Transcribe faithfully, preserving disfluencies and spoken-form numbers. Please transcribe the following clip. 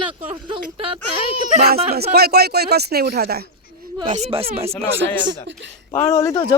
बस बस, कोई कोई कोई कष्ट नहीं उठाता। બસ બસ બસ બસ. પાણો લીધો.